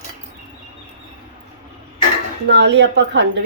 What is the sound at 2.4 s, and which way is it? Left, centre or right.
Speech, right.